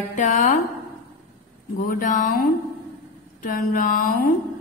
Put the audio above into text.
Go down, turn round.